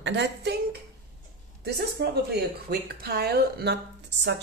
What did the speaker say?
And I think this is probably a quick pile, not